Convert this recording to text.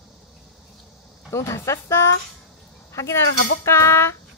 똥 다 쌌어? 확인하러 가볼까?